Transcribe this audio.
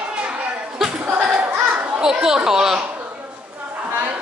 过头了。